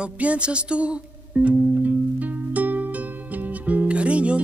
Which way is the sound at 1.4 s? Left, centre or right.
Right.